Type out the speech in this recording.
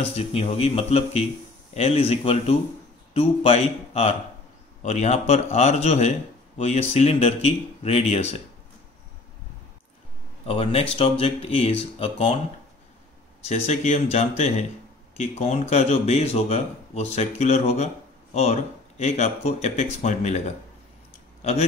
जितनी होगी, मतलब कि L is equal to 2 pi r, और यहाँ पर r जो है वो ये सिलेंडर की रेडियस है। Our next object is a cone. जैसे कि हम जानते हैं कि कॉन का जो बेस होगा वो सर्कुलर होगा और एक आपको एपेक्स पॉइंट मिलेगा। अगर